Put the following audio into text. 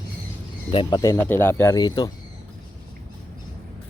Dahil patay na tilapia rito.